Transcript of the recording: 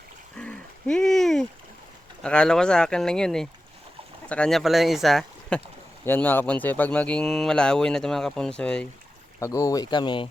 Hee. Akala ko sa akin lang yun eh. Sa kanya pala yung isa. Yan mga kapunsoy, pag maging malawoy na ito mga kapunsoy, pag uwi kami,